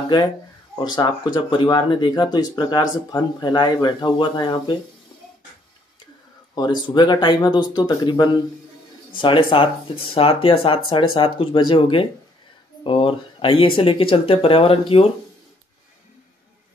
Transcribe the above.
गए और सांप को जब परिवार ने देखा तो इस प्रकार से फन फैलाए बैठा हुआ था यहाँ पे। और इस सुबह का टाइम है दोस्तों, तकरीबन 7:30, 7 या 7, 7:30 कुछ बजे हो गए। और आइए इसे लेके चलते हैं पर्यावरण की ओर।